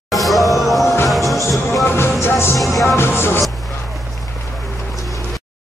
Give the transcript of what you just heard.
감출 수 없는 자신감은.